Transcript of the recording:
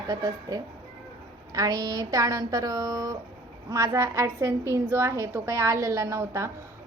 टाकत असते. आणि त्यानंतर माझा ॲडसेन्स पिन जो आहे तो काही आलेला नव्हता.